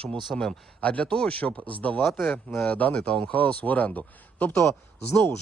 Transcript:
Самим, а для того, щоб здавати даний таунхаус в оренду. Тобто, знову ж.